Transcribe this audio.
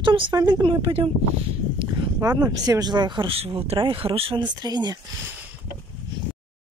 Потом с вами домой пойдем. Ладно, всем желаю хорошего утра и хорошего настроения.